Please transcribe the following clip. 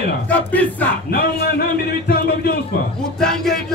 Kabisa. Naho mwantambira ibitambo byoswa. Mutange ibyo.